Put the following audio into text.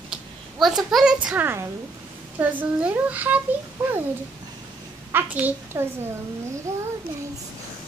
Once upon a time, there was a little happy wood. Actually, there was a little nice.